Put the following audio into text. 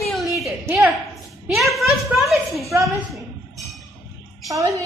You'll eat it. Here. Here, first promise me. Promise me. Promise me.